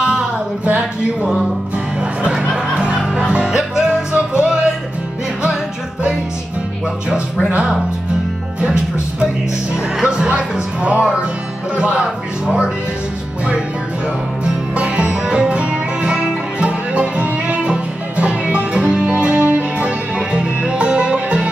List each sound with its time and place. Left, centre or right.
0.0 s a sound: centre
1.2 s music: centre
2.8 s music: centre
10.0 s speech: centre
14.4 s music: right